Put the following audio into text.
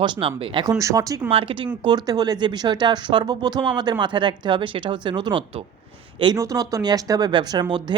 ধস নামবে। এখন সঠিক মার্কেটিং করতে হলে যে বিষয়টা সর্বপ্রথম আমাদের মাথায় রাখতে হবে সেটা হচ্ছে নতুনত্ব। এই নতুনত্ব নিয়ে আসতে হবে ব্যবসার মধ্যে।